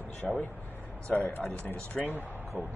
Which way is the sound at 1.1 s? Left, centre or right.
Left.